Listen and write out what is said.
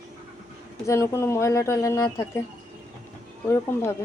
যেন কোনো ময়লা টয়লা না থাকে ওইরকমভাবে।